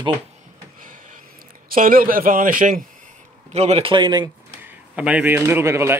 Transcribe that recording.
So a little bit of varnishing, a little bit of cleaning, and maybe a little bit of a let